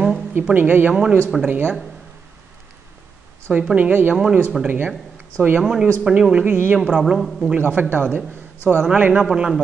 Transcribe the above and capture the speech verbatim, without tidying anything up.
இப்போ நீங்கள் M one use பண்ணுறீங்க. ஸோ இப்போ நீங்கள் M one use பண்ணுறீங்க. So M one use பண்ணி உங்களுக்கு இஎம் ப்ராப்ளம் உங்களுக்கு அஃபெக்ட் ஆகுது. ஸோ அதனால் என்ன பண்ணலான்னு.